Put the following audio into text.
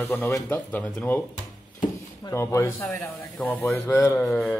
9,90, totalmente nuevo. Bueno, vamos a ver ahora. Como podéis ver,